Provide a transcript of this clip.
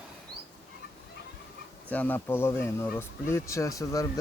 Ця наполовину розплідча, що зараз.